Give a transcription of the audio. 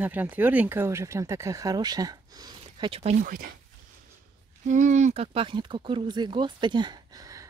Она прям тверденькая уже, прям такая хорошая. Хочу понюхать. Как пахнет кукурузой, господи.